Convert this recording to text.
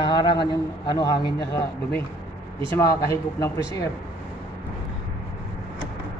Harangan yung ano hangin niya sa dumi. Di siya makakahigop ng fresh air.